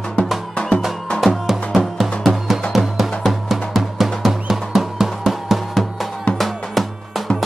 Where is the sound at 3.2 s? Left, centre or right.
Centre.